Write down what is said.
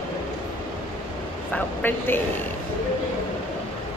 So pretty.